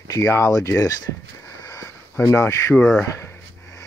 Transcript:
Geologist. I'm not sure.